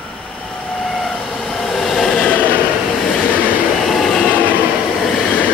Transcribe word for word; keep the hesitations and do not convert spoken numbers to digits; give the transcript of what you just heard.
(no speech)